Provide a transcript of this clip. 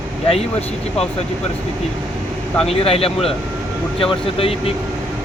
याही वर्षीची पावसाची परिस्थिती चांगली राहिल्यामुळं पुढच्या वर्षाचंही पीक.